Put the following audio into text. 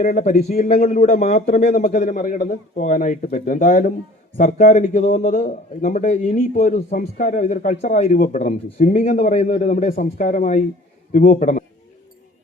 ഇങ്ങനെയുള്ള പരിശീലനങ്ങളിലൂടെ മാത്രമേ നമുക്കതിനെ മറികടന്ന് പോകാനായിട്ട് പറ്റൂ. എന്തായാലും സർക്കാർ, എനിക്ക് തോന്നുന്നത്, നമ്മുടെ ഇനിയിപ്പോൾ ഒരു സംസ്കാരം, ഇതൊരു കൾച്ചറായി രൂപപ്പെടണം. സ്വിമ്മിംഗ് എന്ന് പറയുന്ന ഒരു നമ്മുടെ സംസ്കാരമായി രൂപപ്പെടണം.